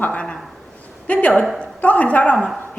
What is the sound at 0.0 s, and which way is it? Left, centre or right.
A woman's voice, left.